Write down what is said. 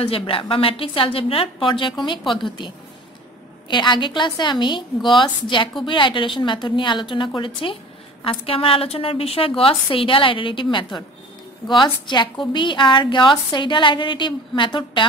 Algebra বা matrix অ্যালজেব্রার পর্যায়ক্রমিক পদ্ধতি। এর আগের ক্লাসে আমি গস জ্যাকোবির আইটারেশন মেথড নিয়ে আলোচনা করেছি। আজকে আমার আলোচনার বিষয় Gauss Seidel iterative method. Gauss Jacobi আর গস সেইডাল আইটারেটিভ মেথডটা